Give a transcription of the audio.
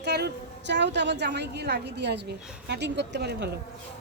কারুর চাও তো আমার জামাই গিয়ে লাগিয়ে দিয়ে আসবে, কাটিং করতে পারে ভালো।